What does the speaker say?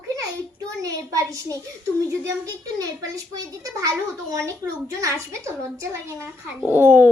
না একটু nail polish নেই, তুমি যদি আমাকে একটু নেল পালিশ পরিয়ে দিতে ভালো হতো, অনেক লোকজন আসবে তো, লজ্জা লাগে না খালি। ও।